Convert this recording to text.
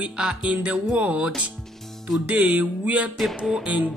We are in the world today where people.